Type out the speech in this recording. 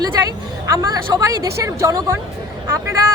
যাই। আমরা সবাই দেশের জনগণ, আপনারা।